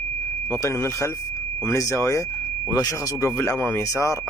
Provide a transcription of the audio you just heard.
تنطيني من الخلف ومن الزاوية، وإذا شخص وقف بالإمام يسار.